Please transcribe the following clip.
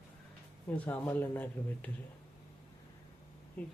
ఈ సామాన్లు అన్నీ అక్కడ పెట్టారు.